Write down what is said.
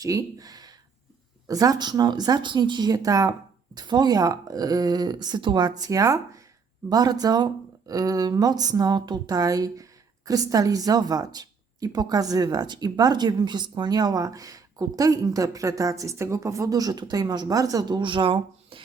Zacznie Ci się ta Twoja sytuacja bardzo mocno tutaj krystalizować i pokazywać. I bardziej bym się skłaniała ku tej interpretacji z tego powodu, że tutaj masz bardzo dużo